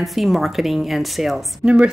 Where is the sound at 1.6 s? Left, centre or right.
Centre.